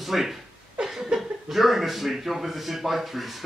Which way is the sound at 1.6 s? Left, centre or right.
Centre.